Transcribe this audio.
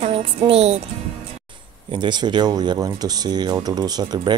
Need. In this video we are going to see how to do circuit breaker.